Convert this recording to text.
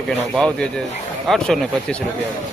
રૂપિયાનો ભાવ થયો છે, 825 રૂપિયા.